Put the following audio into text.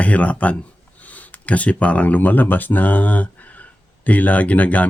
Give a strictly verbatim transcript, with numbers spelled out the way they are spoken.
Kahirapan. Kasi parang lumalabas na tila ginagamit.